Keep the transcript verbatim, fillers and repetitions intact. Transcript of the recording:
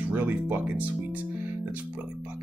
Really fucking sweet. That's really fucking.